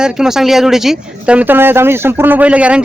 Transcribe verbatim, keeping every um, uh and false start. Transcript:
हजार किंमत सांगली या जोडीची. तर मित्रांनो, या दावणीची संपूर्ण बैल गॅरंटी.